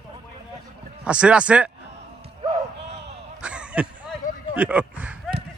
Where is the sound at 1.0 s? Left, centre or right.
Centre.